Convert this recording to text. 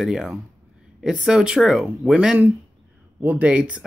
Video. It's so true. Women will date.